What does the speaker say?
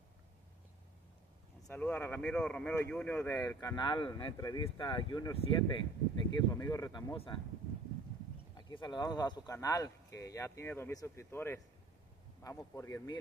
Un saludo a Ramiro Romero Jr. del canal Entrevista Junior 7, de aquí su amigo Retamosa. Aquí saludamos a su canal, que ya tiene 2000 suscriptores. Vamos por 10,000.